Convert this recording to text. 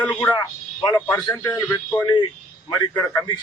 కూడా వాళ్ళ పర్సంటేజ్ పెట్టుకొని మరి ఇక్కడ కమిషన్.